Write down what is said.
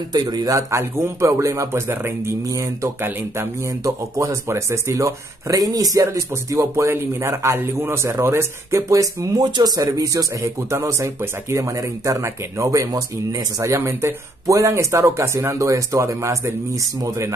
Anterioridad algún problema pues de rendimiento, calentamiento o cosas por este estilo, reiniciar el dispositivo puede eliminar algunos errores que pues muchos servicios ejecutándose pues aquí de manera interna que no vemos y necesariamente puedan estar ocasionando esto, además del mismo